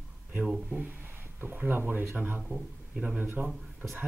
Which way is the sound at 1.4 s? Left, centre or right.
Right.